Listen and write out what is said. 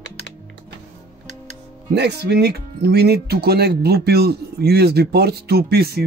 Next, we need to connect BluePill USB port to PC